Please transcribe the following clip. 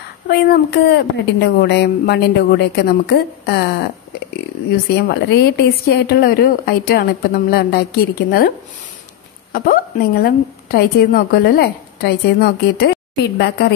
അപ്പോൾ ഇത് നമുക്ക് ബ്രെഡിന്റെ കൂടെയും ബണ്ണിന്റെ കൂടെയൊക്കെ നമുക്ക് യൂസ് ചെയ്യാൻ വളരെ ടേസ്റ്റി ആയിട്ടുള്ള ഒരു ഐറ്റമാണ് ഇപ്പം നമ്മൾ ഉണ്ടാക്കിയിരിക്കുന്നത്. അപ്പോൾ നിങ്ങളും ട്രൈ ചെയ്ത് നോക്കുമല്ലോ അല്ലേ? ട്രൈ ചെയ്ത് നോക്കിയിട്ട് ഫീഡ്ബാക്ക്.